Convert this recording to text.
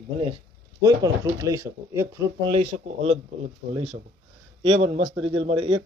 બને છે. કોઈ પણ ફ્રૂટ લઈ શકો, એક ફ્રૂટ પણ લઈ શકો, અલગ અલગ પણ લઈ શકો. એ પણ મસ્ત રિઝલ્ટ મળે. એક.